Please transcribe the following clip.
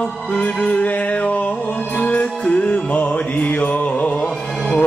震えをぬくもりを。